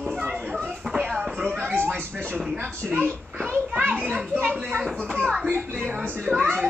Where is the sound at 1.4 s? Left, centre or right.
Right.